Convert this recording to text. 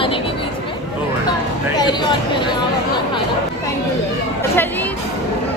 खाने के बीच में कैरी ऑन करें आप अपना खाना। Thank you. अच्छा जी।